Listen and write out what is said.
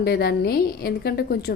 ఉండేదాన్ని. ఎందుకంటే కొంచెం.